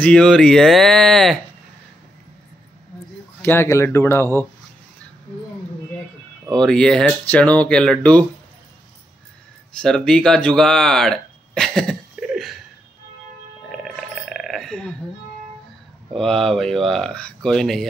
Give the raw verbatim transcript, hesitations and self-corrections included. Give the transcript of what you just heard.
जी हो रही है। क्या के लड्डू बनाओ हो? और ये है चनों के लड्डू, सर्दी का जुगाड़। वाह भाई वाह, कोई नहीं।